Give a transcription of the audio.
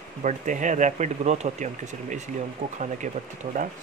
बढ़ते हैं, rapid growth होती है उनके शरीर में, इसलिए उनको खाने के प्रति थोड़ा।